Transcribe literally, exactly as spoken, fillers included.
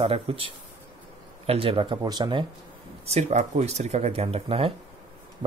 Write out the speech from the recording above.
सारा कुछ अलजेब्रा का पोर्शन है, सिर्फ आपको इस तरीका का ध्यान रखना है।